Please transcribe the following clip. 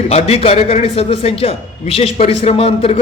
आदी कार्यकारिणी सदस्यांच्या विशेष परिश्रमांतर्गत.